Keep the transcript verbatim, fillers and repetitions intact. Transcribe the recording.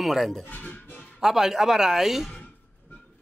Omorembe. Abarai.